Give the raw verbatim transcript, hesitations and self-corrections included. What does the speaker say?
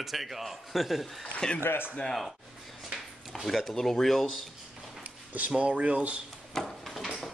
Take off. Invest now. We got the little reels, the small reels.